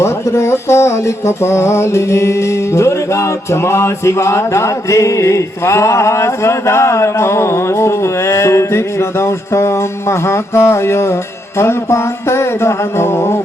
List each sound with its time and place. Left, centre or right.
0.0 s music: left